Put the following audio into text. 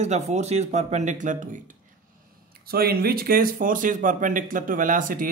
The force is perpendicular to it. So in which case force is perpendicular to velocity?